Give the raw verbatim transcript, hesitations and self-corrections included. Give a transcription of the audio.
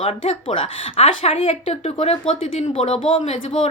অর্ধেক পরা। আর শাড়ি একটু একটু করে প্রতিদিন বড় বউ, মেজবউ।